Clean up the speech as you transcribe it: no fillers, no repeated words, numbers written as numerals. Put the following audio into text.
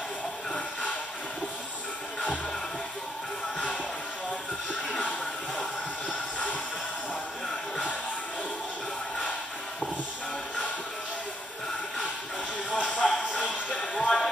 Make sure you're both practicing, just get the right.